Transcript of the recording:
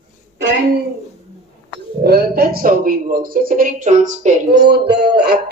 And that's how we work. So it's a very transparent. So the